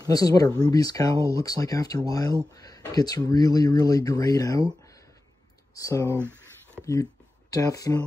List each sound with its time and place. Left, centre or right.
0.0 s speech: centre
5.8 s speech: centre